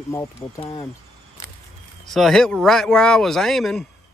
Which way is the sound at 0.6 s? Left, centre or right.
Left.